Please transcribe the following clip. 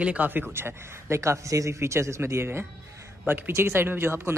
लिए काफ़ी कुछ है, लाइक काफ़ी सही सही फीचर्स इसमें दिए गए हैं। बाकी पीछे की साइड में भी जो आपको।